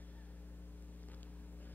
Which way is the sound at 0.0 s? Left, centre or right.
Left.